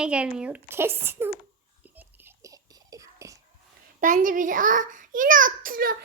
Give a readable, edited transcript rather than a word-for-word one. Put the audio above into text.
Gelmiyor. Kesin. Ben de biri. Aa, yine attılar.